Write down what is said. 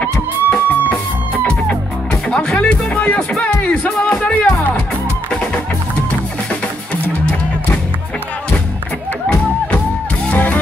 Angelito Maya Space a la batería.